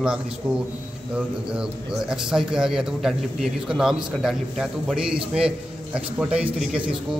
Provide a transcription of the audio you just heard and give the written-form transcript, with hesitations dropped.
जिसको एक्सरसाइज कहा गया तो वो डेडलिफ्ट ही है कि उसका नाम इसका डेडलिफ्ट है। तो बड़े इसमें एक्सपर्टाइज तरीके से इसको।